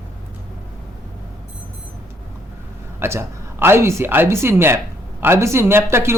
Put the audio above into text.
আচ্ছা, আইবিসির ম্যাপটা।